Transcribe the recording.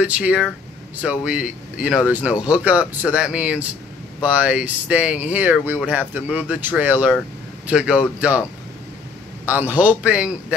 Here, so we, you know, there's no hookup. So that means by staying here, we would have to move the trailer to go dump. I'm hoping